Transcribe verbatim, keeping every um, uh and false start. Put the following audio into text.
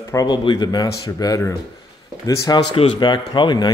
Probably the master bedroom. This house goes back probably